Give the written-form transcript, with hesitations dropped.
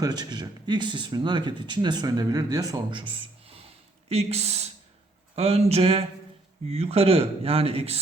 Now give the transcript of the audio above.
Yukarı çıkacak. X cisminin hareketi için ne söylenebilir diye sormuşuz. X önce yukarı yani eksi